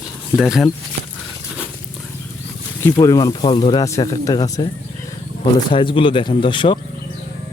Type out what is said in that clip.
দেখেন কি পরিমাণ ফল ধরে আছে এক একটা গাছে। ফলের সাইজগুলো দেখেন দর্শক।